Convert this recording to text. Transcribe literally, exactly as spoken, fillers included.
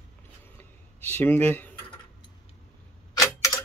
Şimdi.